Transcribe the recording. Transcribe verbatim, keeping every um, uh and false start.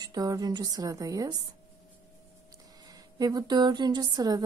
Dördüncü sıradayız. Ve bu dördüncü sırada